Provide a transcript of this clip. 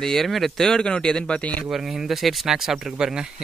இந்த எருமையோட தேர்ட் கண்ணுக்குட்டி எதுன்னு பார்த்தீங்கன்னா பாருங்க, இந்த சைடு ஸ்நாக்ஸ் சாப்பிட்ருக்கு பாருங்க.